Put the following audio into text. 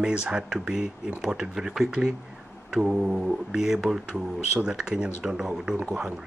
Maize had to be imported very quickly to be able to, so that Kenyans don't go hungry.